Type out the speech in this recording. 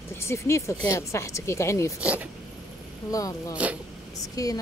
تحسي في نيفك بصحتك ياك عنيفك. الله الله الله مسكينه.